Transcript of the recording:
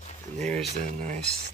And there's the nice